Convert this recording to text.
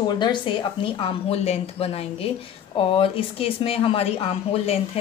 Shoulder से अपनी arm hole length बनाएंगे और इस केस में हमारी arm hole length है।